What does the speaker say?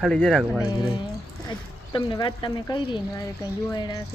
ખાલી જરાક વાર જ રહી. અને આજ તમને વાત તમે કરી ને વારે કંઈ યુવાણા.